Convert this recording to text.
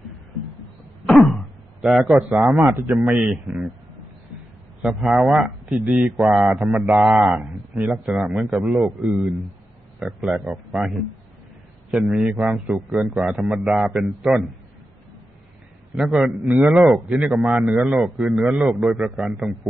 แต่ก็สามารถที่จะมี สภาวะที่ดีกว่าธรรมดา มีลักษณะเหมือนกับโลกอื่นแปลกๆออกไป เช่นมีความสุขเกินกว่าธรรมดาเป็นต้น แล้วก็เหนือโลก ทีนี้ก็มาเหนือโลก คือเหนือโลกโดยประการทั้งป